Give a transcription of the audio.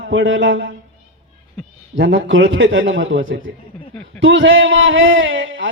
पडला. ज्यांना कळतंय त्यांना महत्वाचं आहे ते. तुझे माहे.